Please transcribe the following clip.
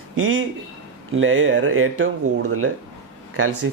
ഈ ലെയർ ഏറ്റവും കൂടുതൽ.